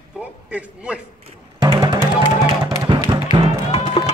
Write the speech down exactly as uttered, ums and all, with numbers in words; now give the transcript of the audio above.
Esto es nuestro.